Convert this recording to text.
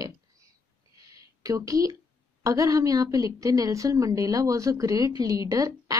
क्योंकि अगर हम यहाँ पे लिखते Nelson Mandela was a great leader।